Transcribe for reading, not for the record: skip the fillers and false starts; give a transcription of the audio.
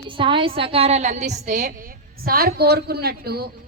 సహాయ సహకారాలు అందిస్తే సార్ కోరుకున్నట్టు.